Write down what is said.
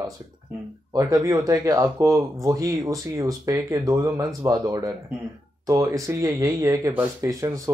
आ सकता है। और कभी होता है कि आपको वही उसी उस पे कि 2-2 मंथ्स बाद ऑर्डर है। तो इसीलिए यही है कि बस पेशेंस।